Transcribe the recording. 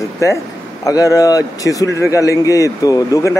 सकता है। अगर 600 लीटर का लेंगे तो 2 घंटा।